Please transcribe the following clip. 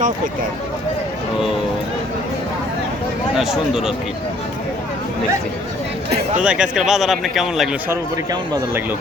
ও না, সুন্দর আর কি দেখছি। তো যাক, আজকের বাজার আপনি কেমন লাগলো? সর্বোপরি কেমন বাজার লাগলো?